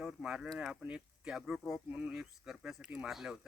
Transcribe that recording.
मारलं नाही आपण, एक कॅब्रोट्रॉप म्हणून एक करप्यासाठी मारल्या होत्या.